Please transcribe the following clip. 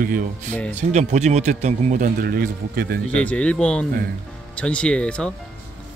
그러게요. 네. 생전 보지 못했던 군무단들을 여기서 보게 되니까. 이게 이제 일본 네. 전시회에서.